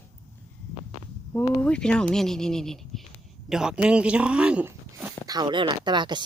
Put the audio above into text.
อุ้ยพี่น้องนี่นี่นี่นี่นี่ ดอกหนึ่งพี่น้อง เท่าแล้วล่ะแต่ว่าก็